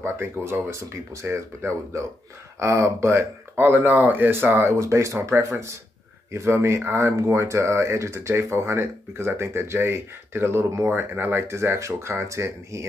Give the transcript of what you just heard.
I think it was over some people's heads, but that was dope. But all in all, it was based on preference. You feel me? I'm going to edge it to Jay 400 because I think that Jay did a little more, and I liked his actual content, and he